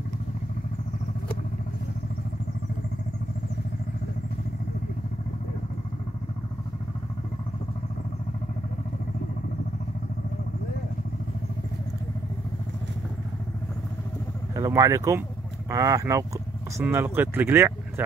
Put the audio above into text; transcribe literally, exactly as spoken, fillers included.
السلام عليكم. ها إحنا وصلنا لقيت القليع.